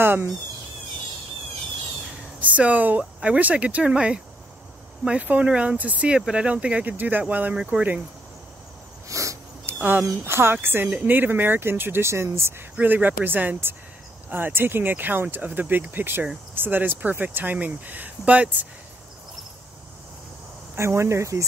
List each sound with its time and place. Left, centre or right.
0.0 s speech: right
2.4 s speech: right
3.0 s speech: centre
5.2 s speech: right
7.5 s speech: centre
9.1 s a sound: right
9.7 s a sound: right
10.2 s speech: right
12.8 s speech: right
20.7 s speech: right